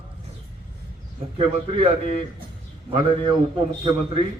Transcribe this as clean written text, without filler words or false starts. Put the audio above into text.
मुख्यमंत्री आणि माननीय उपमुख्यमंत्री.